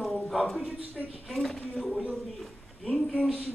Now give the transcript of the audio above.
学術的研究及び人権。